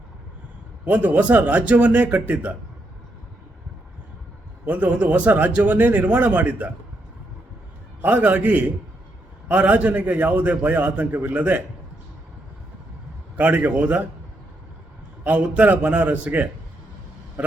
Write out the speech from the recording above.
ಒಂದು ಹೊಸ ರಾಜ್ಯವನ್ನೇ ಕಟ್ಟಿದ್ದ, ಒಂದು ಹೊಸ ರಾಜ್ಯವನ್ನೇ ನಿರ್ಮಾಣ ಮಾಡಿದ್ದ. ಹಾಗಾಗಿ ಆ ರಾಜನಿಗೆ ಯಾವುದೇ ಭಯ ಆತಂಕವಿಲ್ಲದೆ ಕಾಡಿಗೆ ಹೋದ. ಆ ಉತ್ತರ ಬನಾರಸ್ಗೆ.